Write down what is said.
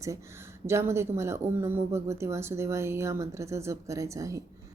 आहे, ज्यामध्ये तुम्हाला ओम नमो भगवते वासुदेवाय या मंत्राचा जप करायचा आहे.